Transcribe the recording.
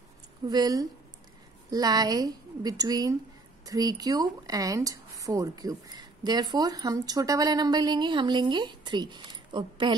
Will lie between 3 cube and 4 cube. Therefore हम छोटा वाला नंबर लेंगे, हम लेंगे 3 और पहले।